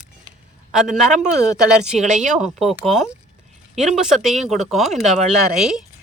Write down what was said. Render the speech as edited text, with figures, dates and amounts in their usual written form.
அது நரம்பு தளர்ச்சிகளையும் போக்கும், இரும்பு சத்தையும் கொடுக்கும் இந்த வல்லாரை.